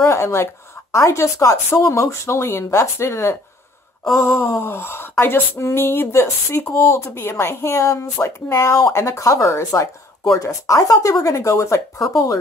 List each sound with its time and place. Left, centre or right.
0.0 s speech: left
4.4 s speech: left